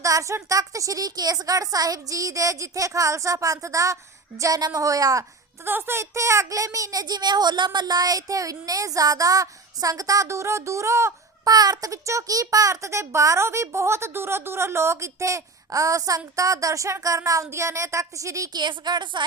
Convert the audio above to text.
درشن تخت سری کیس گڑھ صاحب جی دے، جتھے خالصہ پنتھ دا جنم ہویا۔ تاں دوستو، ایتھے اگلے مہینے جیویں ہولا محلہ ہے، ایتھے اینے زیادہ سنگتاں دوروں دوروں، بھارت وچوں کی بھارت دے باہروں وی بہت دوروں دوروں لوک ایتھے سنگتاں درشن کرن آؤندیاں نیں تخت سری کیس گڑھ صاحب۔